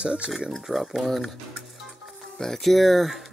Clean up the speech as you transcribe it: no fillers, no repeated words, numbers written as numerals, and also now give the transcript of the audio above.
Set, so we can drop one back here.